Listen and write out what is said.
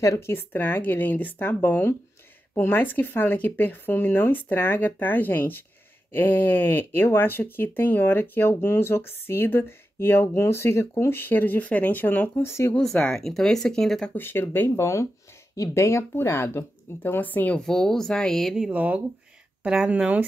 Quero que estrague, ele ainda está bom. Por mais que falem que perfume não estraga, tá, gente? Eu acho que tem hora que alguns oxida e alguns fica com um cheiro diferente, eu não consigo usar. Então, esse aqui ainda tá com cheiro bem bom e bem apurado. Então, assim, eu vou usar ele logo pra não